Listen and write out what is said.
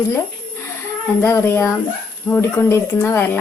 എന്താ പറയുക, ഓടിക്കൊണ്ടിരിക്കുന്ന.